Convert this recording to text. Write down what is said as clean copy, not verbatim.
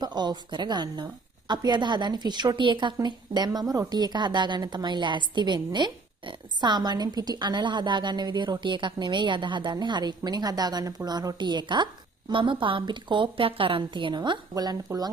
Off කරගන්නවා. අපි අද හදන්නේ ෆිෂ් රොටි එකක්නේ. දැන් මම රොටි එක හදාගන්න තමයි ලෑස්ති වෙන්නේ. සාමාන්‍යයෙන් පිටි අනලා හදාගන්න විදිහේ රොටි එකක් නෙවෙයි අද හදන්නේ. හරි ඉක්මනින් හදාගන්න පුළුවන් රොටි එකක්. මම පාන් පිටි කෝප්පයක් අරන් තියෙනවා. ඔයගොල්ලන්ට පුළුවන්.